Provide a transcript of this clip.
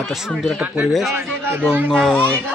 একটা সুন্দর একটা পরিবেশ এবং।